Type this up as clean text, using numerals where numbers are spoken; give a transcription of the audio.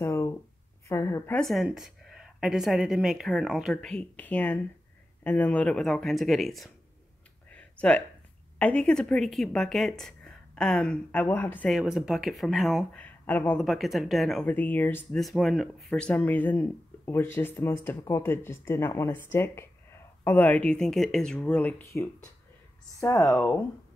So for her present, I decided to make her an altered paint can and then load it with all kinds of goodies. So I think it's a pretty cute bucket. I will have to say it was a bucket from hell. Out of all the buckets I've done over the years, this one, for some reason, was just the most difficult. It just did not want to stick. Although I do think it is really cute. So